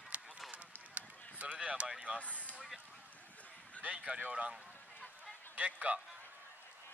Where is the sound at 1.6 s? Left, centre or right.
Right.